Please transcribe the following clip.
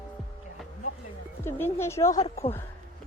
Тобі не жарко.